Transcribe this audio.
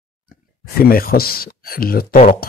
فيما يخص الطرق.